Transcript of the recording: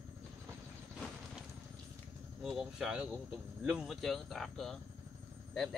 Mưa bông xoài nó cũng tùm lum hết trơn, tạt rồi. Để.